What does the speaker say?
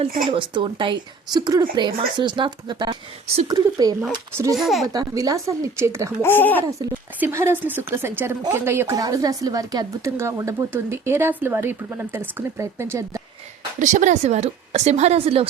ఫలితాలు వస్తూ ఉంటాయి. శుక్రుడు ప్రేమ, సృజనాత్మకత, విలాసాన్ని ఇచ్చే గ్రహము. సింహరాశిలో శుక్ర సంచారం ముఖ్యంగా ఈ యొక్క నాలుగు రాశుల వారికి అద్భుతంగా ఉండబోతుంది. ఏ రాశుల వారు ఇప్పుడు మనం తెలుసుకునే ప్రయత్నం చేద్దాం. వృషభ రాశి వారు సింహరాశిలో.